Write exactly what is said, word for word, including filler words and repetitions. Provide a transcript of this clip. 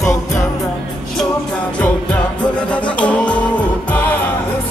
Go down, down, go down, go down, oh, ah.